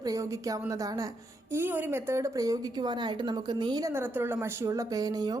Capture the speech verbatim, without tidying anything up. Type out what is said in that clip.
പ്രയോഗിക്കാവുന്നതാണ്. ഈ ഒരു മെത്തേഡ് പ്രയോഗിക്കുവാനായിട്ട് നമുക്ക് നീല നിറത്തിലുള്ള മഷിയുള്ള പേനയോ.